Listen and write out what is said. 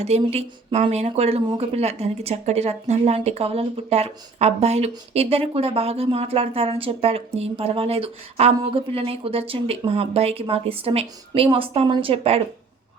అదేమిటి, మా మేనకోడలు మూగపిల్ల, దానికి చక్కటి రత్నం లాంటి కవలలు పుట్టారు, అబ్బాయిలు ఇద్దరు కూడా బాగా మాట్లాడతారని చెప్పాడు. ఏం పర్వాలేదు, ఆ మూగపిల్లనే కుదర్చండి, మా అబ్బాయికి మాకు ఇష్టమే, మేము వస్తామని చెప్పాడు.